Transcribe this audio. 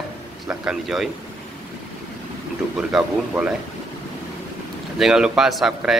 Silahkan di join untuk bergabung boleh. Jangan lupa subscribe.